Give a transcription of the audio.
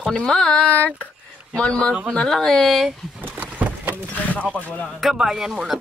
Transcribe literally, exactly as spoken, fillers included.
Ako ni Mark. One month na lang eh. Kabayan muna.